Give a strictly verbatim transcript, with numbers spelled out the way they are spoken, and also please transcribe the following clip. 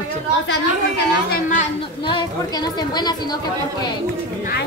O sea, no es porque no estén mal, no, no es porque no estén buenas, sino que porque...